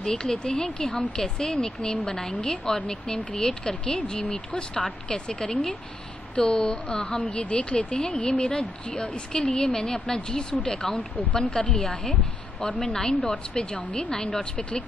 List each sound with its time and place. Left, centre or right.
0.0 s a woman's voice: centre